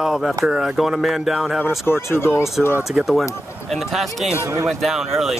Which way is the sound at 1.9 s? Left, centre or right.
Left.